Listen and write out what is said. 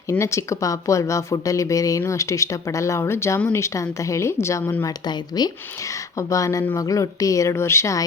ಇನ್ನು ಚಿಕ್ಕ ಪಾಪು ಅಲ್ವಾ, ಫುಡ್ಡಲ್ಲಿ ಬೇರೆ ಏನೂ ಅಷ್ಟು ಇಷ್ಟಪಡಲ್ಲ ಅವಳು. ಜಾಮೂನ್ ಇಷ್ಟ ಅಂತ ಹೇಳಿ ಜಾಮೂನ್ ಮಾಡ್ತಾಯಿದ್ವಿ. ಒಬ್ಬ ನನ್ನ ಮಗಳು ಹುಟ್ಟಿ 2 ವರ್ಷ.